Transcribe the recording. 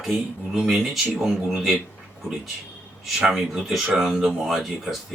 গুরু মেনেছি এবং গুরুদেব করেছি। স্বামী ভূতেশ্বরানন্দ মহারাজের কাছ থেকে।